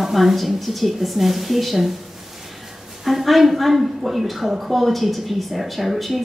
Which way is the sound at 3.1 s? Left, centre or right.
Centre.